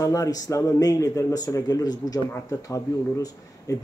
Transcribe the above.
İslam'a meyleder. Mesela geliriz bu cemaatte tabi oluruz.